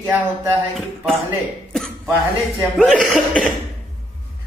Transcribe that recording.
क्या होता है कि पहले चैम्बर।